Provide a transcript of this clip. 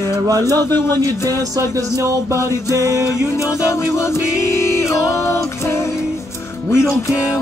I love it when you dance like there's nobody there. You know that we will be okay. We don't care.